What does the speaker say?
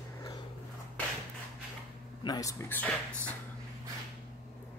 Nice big straps.